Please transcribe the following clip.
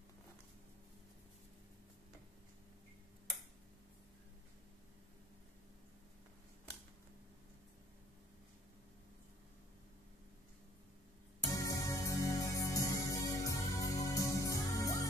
(no speech)